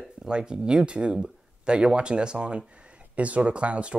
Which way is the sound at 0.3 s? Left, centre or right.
Right.